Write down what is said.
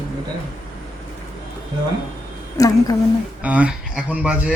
না, আমি খাবো না। এখন বাজে।